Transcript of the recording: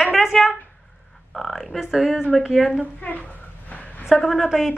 ¿En Grecia? Ay, me estoy desmaquillando. Sácame una toallita.